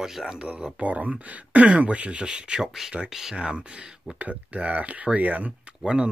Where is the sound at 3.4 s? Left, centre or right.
Right.